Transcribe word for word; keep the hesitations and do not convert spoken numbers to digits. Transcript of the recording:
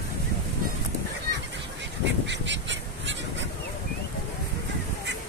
(no speech)